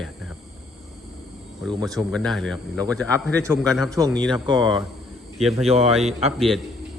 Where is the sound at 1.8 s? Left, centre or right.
Centre.